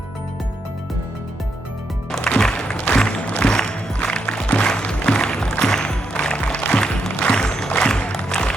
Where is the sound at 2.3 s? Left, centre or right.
Centre.